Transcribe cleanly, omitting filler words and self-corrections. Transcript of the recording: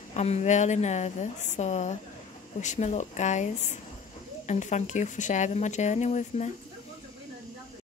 I'm really nervous, so wish me luck, guys, and thank you for sharing my journey with me.